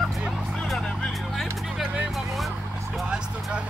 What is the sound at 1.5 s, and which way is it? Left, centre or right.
Music, centre.